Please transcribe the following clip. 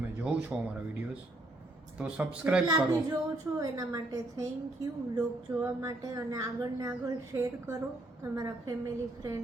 તમે જોવો છો અમારા વિડીયોઝ તો સબસ્ક્રાઈબ કરો. જેટલા બી જોવો છો એના માટે thank you vlog જોવા માટે, અને આગળ ને આગળ શેર કરો તમારા ફેમિલી, ફ્રેન્ડ.